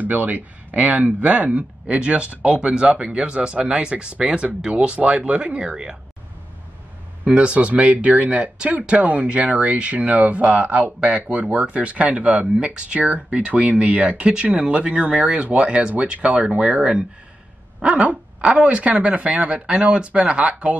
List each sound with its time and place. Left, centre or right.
0.0 s speech: right
7.2 s speech: right